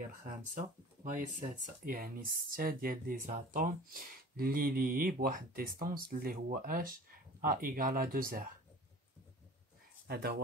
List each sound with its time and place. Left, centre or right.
0.2 s speech: right
10.0 s speech: right